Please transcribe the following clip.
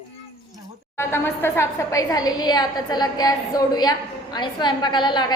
आता मस्त साफसफाई झालेली आहे. आता चला गॅस जोडूया आणि स्वयंपाकाला लागायला.